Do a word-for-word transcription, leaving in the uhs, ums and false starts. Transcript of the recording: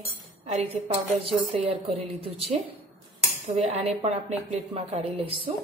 આ રીતે પાવડર જેવું તૈયાર કરી લીધું છે. હવે આને પણ આપણે પ્લેટમાં કાઢી લઈશું.